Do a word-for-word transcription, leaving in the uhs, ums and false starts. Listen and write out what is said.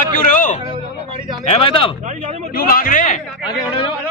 क्यों रहे हो? है भाई साहब, क्यों भाग रहे हैं? आगे खड़े हो जाओ।